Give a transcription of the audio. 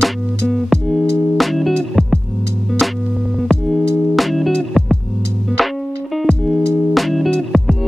(no speech)